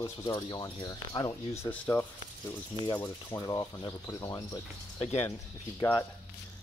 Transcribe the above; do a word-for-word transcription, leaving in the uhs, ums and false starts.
This was already on here. I don't use this stuff. If it was me, I would have torn it off or never put it on. But again, if you've got